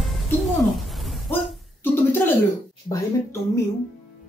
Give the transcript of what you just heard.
तुम कौन हो? ओए, तुम तो मित्रा लग रहे हो। भाई मैं तुम ही हूँ।